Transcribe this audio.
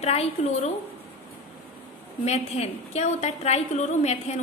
Trichloromethane. क्या होता है? ट्राइक्लोरोमेथेन।